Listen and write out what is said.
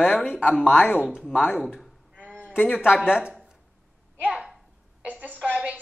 Very mild, mild. Can you type that? Yeah. It's describing.